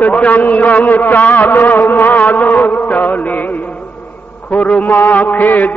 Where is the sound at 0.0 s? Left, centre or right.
Left.